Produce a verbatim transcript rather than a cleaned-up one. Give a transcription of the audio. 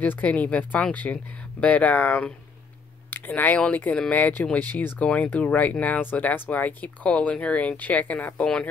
Just couldn't even function. But, um, and I only can imagine what she's going through right now. So that's why I keep calling her and checking up on her.